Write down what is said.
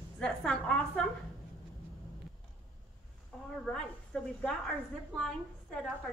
Does that sound awesome? All right, so we've got our zip line set up, our